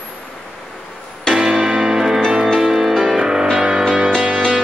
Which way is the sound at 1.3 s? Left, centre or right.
Right.